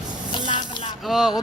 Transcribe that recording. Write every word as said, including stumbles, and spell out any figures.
Blah blah. 哦，我。